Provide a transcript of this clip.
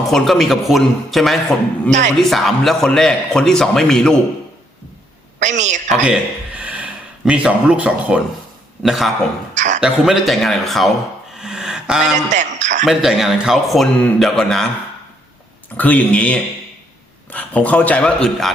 คนก็มีกับคุณใช่ไหมคนเมียคนที่สามแล้วคนแรกคนที่สองไม่มีลูก ไม่มีค่ะ โอเค มีสองลูกสองคนนะครับผม ค่ะ แต่คุณไม่ได้แต่งงานกับเขา ไม่ได้แต่งค่ะ ไม่ได้แต่งงานกับเขาคนเดี๋ยวก่อนนะ คืออย่างนี้ ผมเข้าใจว่าอึดอัด